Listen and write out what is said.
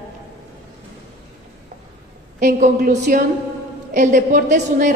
En conclusión, el deporte es una